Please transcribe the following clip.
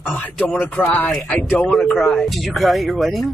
Oh, I don't want to cry. I don't want to cry. Did you cry at your wedding?